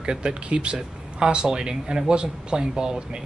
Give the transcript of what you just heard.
That keeps it oscillating, and it wasn't playing ball with me.